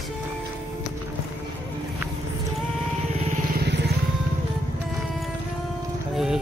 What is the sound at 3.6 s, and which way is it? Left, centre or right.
Vehicle, right.